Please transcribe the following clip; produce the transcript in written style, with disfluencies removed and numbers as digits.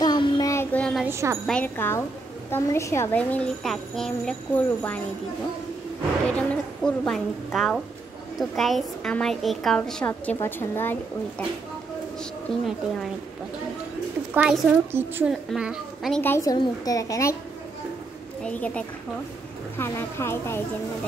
তো আমরা এগুলো আমাদের সবাই কাউ, তো আমরা সবাই মিলে তাকে আমরা কোরবানি দিব। তো এটা আমাদের কোরবানি কাউ। তো গাইস আমার এই কাউটা সবচেয়ে পছন্দ, আর ওইটা তিনটাই অনেক পছন্দ। তো গাইস ওর কিছু মানে গাইস ওর মুখটা দেখায় নাই, এদিকে দেখো খানা খায় তাই জন্য।